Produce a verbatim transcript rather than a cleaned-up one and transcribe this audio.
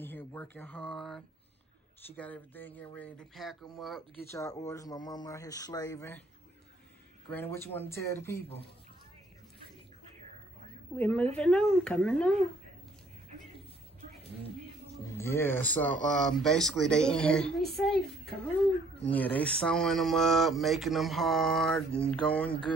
In here working hard. She got everything getting ready to pack them up to get y'all orders. My mama out here slaving. Granny, what you want to tell the people? We're moving on, coming on. Yeah, so um, basically they in here. Be safe. Come on. Yeah, they sewing them up, making them hard, and going good.